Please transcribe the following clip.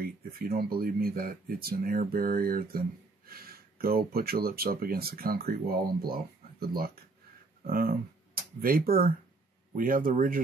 If you don't believe me that it's an air barrier, then go put your lips up against the concrete wall and blow. Good luck. Vapor, we have the